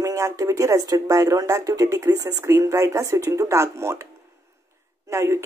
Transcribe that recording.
Activity, restrict background activity, decrease in screen brightness, switching to dark mode. Now you